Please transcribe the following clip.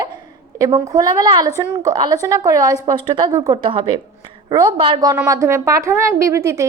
এবং খোলামেলা আলোচনা করে অস্পষ্টতা দূর করতে হবে। রোববার গণমাধ্যমে পাঠানো এক বিবৃতিতে।